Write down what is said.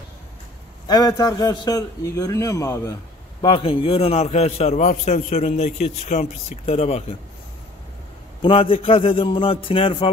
Evet arkadaşlar, iyi görünüyor mu abi? Bakın görün arkadaşlar, VAP sensöründeki çıkan pisliklere bakın. Buna dikkat edin, buna tiner falan.